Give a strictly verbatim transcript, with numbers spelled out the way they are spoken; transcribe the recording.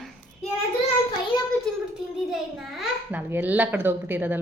ಏನಾದ್ರೂ ನಾನು ಪೈನಾಪಲ್ ತಿನ್ಬಿಟ್ಟು ತಿಂದಿದ್ದೆ ಇದನ್ನ. ನಾಲ್ಗೆಲ್ಲ ಕಡ್ದೋಗ್ಬಿಟ್ಟಿರೋದಲ್ಲ.